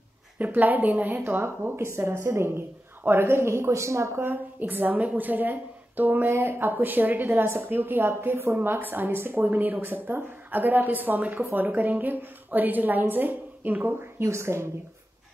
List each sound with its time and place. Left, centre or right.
0.4 s a woman's voice: right
1.9 s a woman's voice: right
4.2 s a woman's voice: right
14.2 s a woman's voice: right